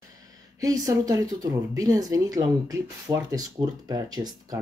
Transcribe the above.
Hei, salutare tuturor! Bine ați venit la un clip foarte scurt pe acest canal.